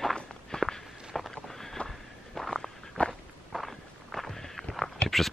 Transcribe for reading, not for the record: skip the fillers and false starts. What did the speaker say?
Się przez